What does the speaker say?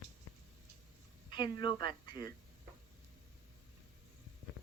켄 로바트.